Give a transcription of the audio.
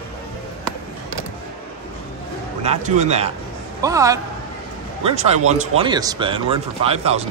We're not doing that, but we're gonna try 120 a spin. We're in for $5,000.